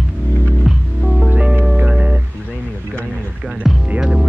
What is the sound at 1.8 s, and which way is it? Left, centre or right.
Music, right.